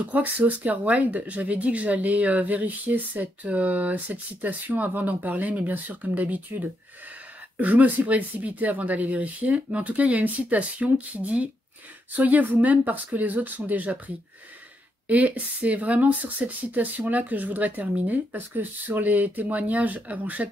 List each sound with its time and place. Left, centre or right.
0.0 s speech: right
7.5 s speech: right